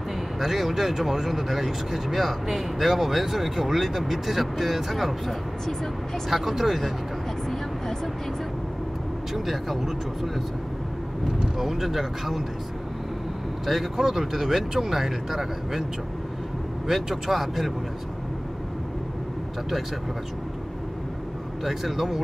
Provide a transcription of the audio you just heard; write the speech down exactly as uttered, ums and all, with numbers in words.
네. 나중에 운전이 좀 어느 정도 내가 익숙해지면 네. 내가 뭐 왼손 이렇게 올리든 밑에 잡든 상관없어요. 시속 다 컨트롤이 되니까. 박스형 과속 단속. 지금도 약간 오른쪽으로 쏠렸어요. 어, 운전자가 가운데 있어요. 자, 이렇게 코너 돌 때도 왼쪽 라인을 따라가요. 왼쪽. 왼쪽 저 앞에를 보면서. 자, 또 엑셀 밟아주고. 또 엑셀 너무